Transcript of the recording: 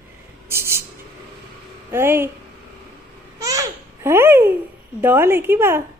हाय doll है की बा।